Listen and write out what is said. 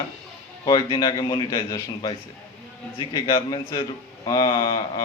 কয়েকদিন আগে মনিটাইজেশন পাইছে। জিকে গার্মেন্টসের।